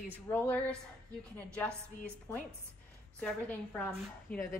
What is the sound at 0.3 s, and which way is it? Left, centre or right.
Speech, centre.